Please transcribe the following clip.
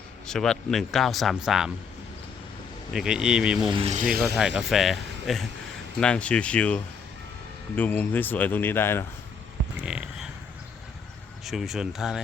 ชวัต1933 มีเก้าอี้มีมุมที่เขาถ่ายกาแฟเอ๊ะนั่งชิวๆดูมุมที่สวยตรงนี้ได้เนาะ นี่ ชุมชนท่าแร่